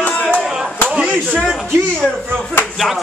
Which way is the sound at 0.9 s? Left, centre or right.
Right.